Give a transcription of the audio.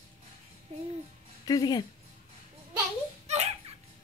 Do it again.